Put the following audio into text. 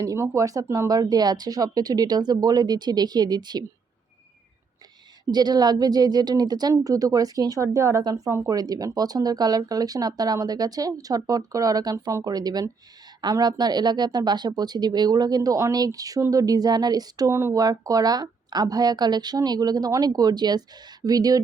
Imo WhatsApp number দেওয়া আছে, সব কিছু ডিটেলসে বলে দিচ্ছি, দেখিয়ে দিচ্ছি। যেটা লাগবে, যে যেটা নিতে চান দ্রুত করে স্ক্রিনশট দিয়ে অর্ডার কনফার্ম করে দিবেন। পছন্দের কালার কালেকশন আপনারা আমাদের কাছে ছটপট করে অর্ডার কনফার্ম করে দিবেন, আমরা আপনার এলাকায় আপনার বাসায় পৌঁছে দিব। এগুলো কিন্তু অনেক সুন্দর designer stone work করা আভায়া কালেকশন, এগুলো কিন্তু অনেক গর্জিয়াস। ভিডিও।